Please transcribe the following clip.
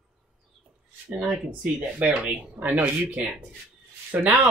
And I can see that barely. I know you can't. So now